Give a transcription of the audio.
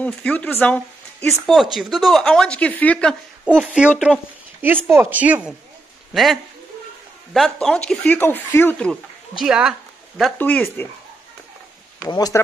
Um filtrozão esportivo. Dudu, aonde que fica o filtro esportivo, né? Onde que fica o filtro de ar da Twister? Vou mostrar.